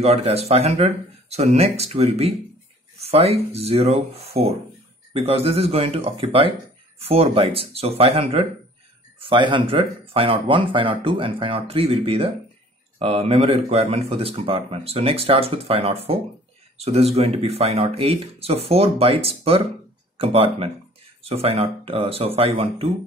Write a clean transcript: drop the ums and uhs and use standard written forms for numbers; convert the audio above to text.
Got it as 500. So next will be 504, because this is going to occupy 4 bytes. So 500, 500, 501, 502 and 503 will be the memory requirement for this compartment. So next starts with 504. So this is going to be 508. So 4 bytes per compartment. So 512,